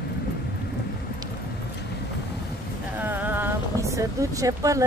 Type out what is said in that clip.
Mi se duce.